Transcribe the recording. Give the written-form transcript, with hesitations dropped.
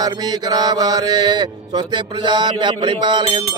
ಧಾರ್ಮಿಕರಾವಾರೆ ಸ್ವಸ್ತಿ ಪ್ರಜಾಭ್ಯ ಪರಿಪಾಲಯಂತ.